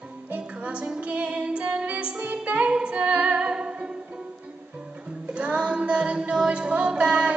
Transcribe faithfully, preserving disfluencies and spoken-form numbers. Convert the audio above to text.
Ik was een kind en wist niet beter dan dat het nooit voorbij.